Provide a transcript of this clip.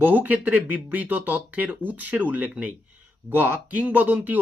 বহু ক্ষেত্রে বিবৃত তথ্যের উৎসের উল্লেখ নেই। গ, কিংবদন্তি।